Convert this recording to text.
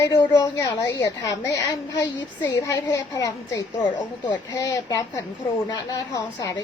ดูดวงอย่างละเอียดถามไม่อั้นไพ่ยิปซีไพ่เทพพลังจิตตรวจองค์ตรวจเทพ รับขันครูณหน้าทองสาริ